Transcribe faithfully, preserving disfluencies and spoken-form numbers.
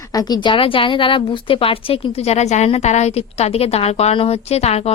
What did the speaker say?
কি যারা জানে তারা বুঝতে পারছে, কিন্তু যারা জানে না তারা হয়তো একটু তাদেরকে দাঁড় করানো হচ্ছে, দাঁড়।